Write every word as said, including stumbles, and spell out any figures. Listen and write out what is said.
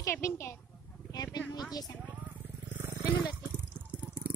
Kevin Ket. Kevin Luigi S M P. Ano lagi?